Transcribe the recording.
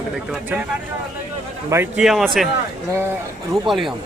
দেখতে পাচ্ছেন। ভাই, কি আম আছে? রূপালি আম।